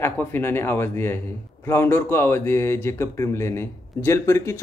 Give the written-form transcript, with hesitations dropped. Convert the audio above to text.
Aquafina ने आवाज़ दिया है। फ्लाउंडर को आवाज़ दिया है जेकब ट्रिमले ने। जलपरी की।